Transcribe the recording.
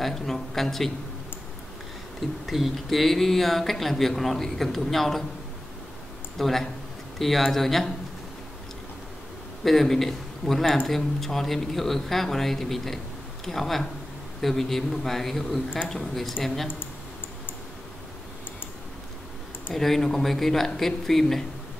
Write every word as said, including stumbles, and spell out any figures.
Đấy, cho nó căn chỉnh. Thì thì cái cách làm việc của nó thì gần giống nhau thôi. Rồi này, thì uh, giờ nhá, bây giờ mình lại muốn làm thêm cho thêm những hiệu ứng khác vào đây thì mình lại kéo vào. Giờ mình đến một vài cái hiệu ứng khác cho mọi người xem nhé. Ở đây nó có mấy cái đoạn kết phim này.